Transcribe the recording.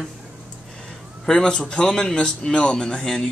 Pretty much with Pilum and Milim in the hand, you